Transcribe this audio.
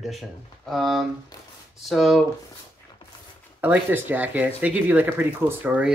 Edition. So I like this jacket. They give you like a pretty cool story.